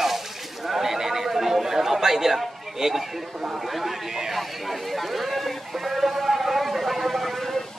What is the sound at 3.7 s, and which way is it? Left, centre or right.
Speech, centre.